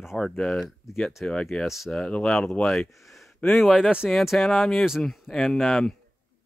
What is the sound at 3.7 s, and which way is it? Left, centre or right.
Speech, centre.